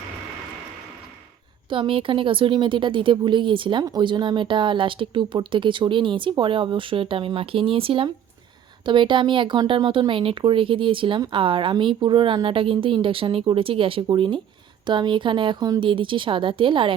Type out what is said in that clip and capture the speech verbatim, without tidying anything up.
তো আমি এখানে কাসুরি মেথিটা দিতে ভুলে গিয়েছিলাম, ওই জন্য আমি এটা লাস্টে একটু উপর থেকে ছড়িয়ে নিয়েছি। পরে অবশ্যই এটা আমি মাখিয়ে নিয়েছিলাম। তবে এটা আমি এক ঘন্টার মতন ম্যারিনেট করে রেখে দিয়েছিলাম। আর আমি পুরো রান্নাটা কিন্তু ইন্ডাকশানেই করেছি, গ্যাসে করিনি। তো আমি এখানে এখন দিয়ে দিচ্ছি সাদা তেল আর।